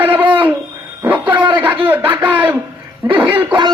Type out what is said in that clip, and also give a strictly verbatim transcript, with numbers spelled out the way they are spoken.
এবং শুক্রবারে গাজী ঢাকায় মিছিল।